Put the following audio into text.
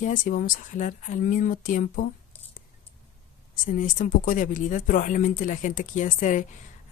Y vamos a jalar al mismo tiempo. Se necesita un poco de habilidad, probablemente la gente que ya esté.